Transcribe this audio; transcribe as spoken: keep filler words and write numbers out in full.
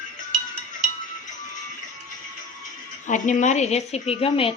આજની મારી રેસીપી ગમે.